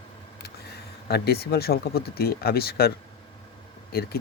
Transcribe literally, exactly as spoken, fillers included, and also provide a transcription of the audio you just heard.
আর decimal সংখ্যা পদ্ধতি আবিষ্কার এর।